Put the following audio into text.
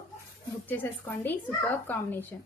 Book చేసేసుకోండి. Super combination.